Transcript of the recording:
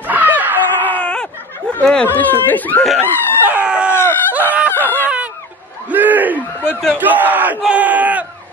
Yeah, this. What the? God!